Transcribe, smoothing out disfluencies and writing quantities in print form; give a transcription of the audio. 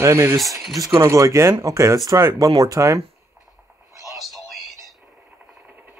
Let me just gonna go again. Okay, let's try it one more time.